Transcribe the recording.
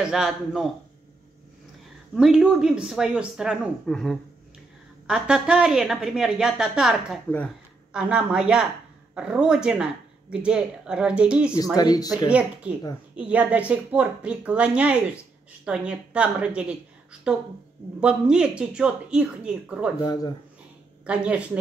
Заодно. Мы любим свою страну. А Татария, например, я татарка, да. Она моя родина, где родились мои предки. Да. И я до сих пор преклоняюсь, что они там родились, что во мне течет ихняя кровь. Да, да. Конечно.